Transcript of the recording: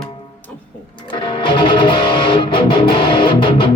โอ้โห